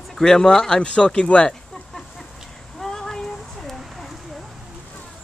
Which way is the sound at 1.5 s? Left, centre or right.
Centre.